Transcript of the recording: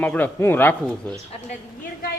આપણે શું રાખવું છે? એટલે ગીર ગાય.